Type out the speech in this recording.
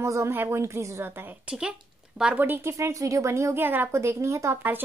Chromosome है वो increase हो जाता है, ठीक है। बार बॉडी की फ्रेंड्स वीडियो बनी होगी, अगर आपको देखनी है तो आप हमारे।